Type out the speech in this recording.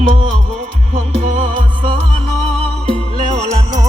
ม.6 ของกศนแล้วละนอ.